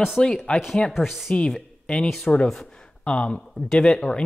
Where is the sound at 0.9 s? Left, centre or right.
Centre.